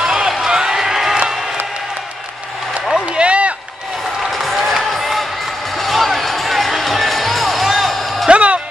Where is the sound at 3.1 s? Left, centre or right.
Right.